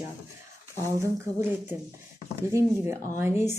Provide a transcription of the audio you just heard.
Aldım, kabul ettim. Dediğim gibi aile.